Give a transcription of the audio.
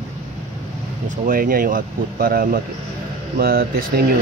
Yung sa wire niya, yung output para ma-test ninyo.